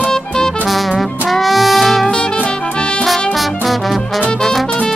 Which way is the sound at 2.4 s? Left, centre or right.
Left.